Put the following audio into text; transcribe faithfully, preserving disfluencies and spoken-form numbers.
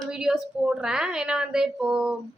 Videos போடுறேன். ஏன்னா வந்து இப்போது.